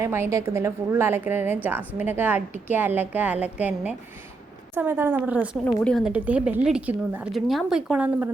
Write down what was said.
Mind ആക്കുന്നില്ല, full അലക്കൽ തന്നെ. ജാസ്മിനൊക്കെ അടിക്കുക അലക്ക അലക്ക തന്നെ. സമയത്താണ് നമ്മുടെ റസ്മിൻ ഓടി വന്നിട്ട് ഇതേ ബെല്ലടിക്കുന്നു എന്ന്. അർജുൻ ഞാൻ പോയിക്കോളാന്ന് പറഞ്ഞ്.